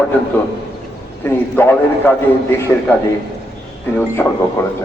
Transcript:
পর্যন্ত তিনি দলের কাজে, দেশের কাজে তিনি উৎসর্গ করেছেন।